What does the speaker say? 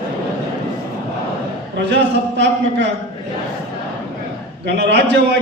ಪ್ರಜಾಸತ್ತಾತ್ಮಕ ಗಣರಾಜ್ಯವಾಗಿ.